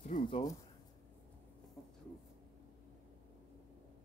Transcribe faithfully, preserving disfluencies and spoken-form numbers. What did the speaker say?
Through though. Not through.